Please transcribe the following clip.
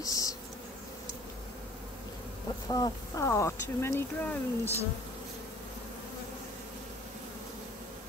But far, far too many drones.